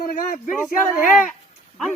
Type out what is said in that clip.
ನನಗ ಬಿಡಿಸಿ ಹೇಳದೆ.